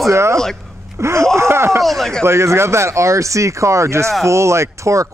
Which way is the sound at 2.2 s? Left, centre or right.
Right.